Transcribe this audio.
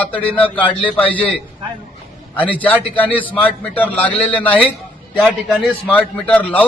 तातडीनं काढले पाहिजे आणि ज्या ठिकाणी स्मार्ट मीटर लागलेले नाहीत त्या ठिकाणी स्मार्ट मीटर लावून.